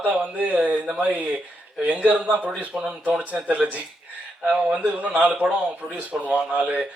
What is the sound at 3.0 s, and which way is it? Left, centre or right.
Speech, right.